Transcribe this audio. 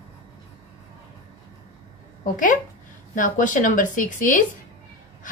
Okay. Now question number 6 is,